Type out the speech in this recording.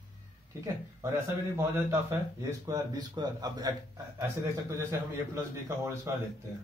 ठीक है। और ऐसा भी नहीं बहुत ज्यादा टफ है, ए square B square. अब ऐसे देख सकते हो जैसे हम ए प्लस बी का होल स्क्वायर देखते हैं।